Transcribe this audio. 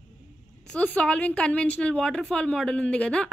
So solving conventional waterfall model ఉంది కదా.